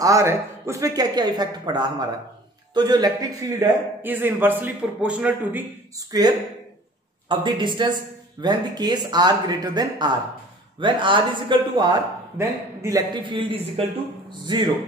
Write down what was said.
R है उस पर क्या क्या इफेक्ट पड़ा हमारा। तो जो electric field है is inversely proportional to the square of the distance when the case r greater than r. When r is equal to r, then the electric field is equal to 0.